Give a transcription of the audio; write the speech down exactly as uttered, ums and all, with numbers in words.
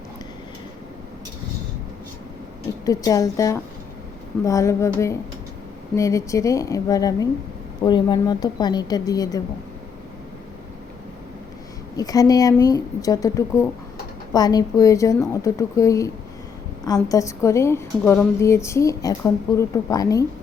একটু চালটা ভালোভাবে নেড়ে চেড়ে এবার আমি পরিমাণ মতো পানিটা দিয়ে দেব। এখানে আমি যতটুকু পানি প্রয়োজন অতটুকুই আন্দাজ করে গরম দিয়েছি। এখন পুরোটো পানি।